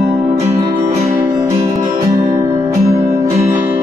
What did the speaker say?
(no speech)